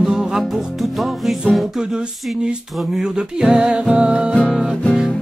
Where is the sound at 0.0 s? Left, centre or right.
Centre.